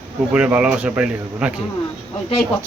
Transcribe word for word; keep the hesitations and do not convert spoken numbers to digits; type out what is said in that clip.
উপরে ভালোবাসা পাইলে হইব নাকি? হ্যাঁ, ওইটাই কথা।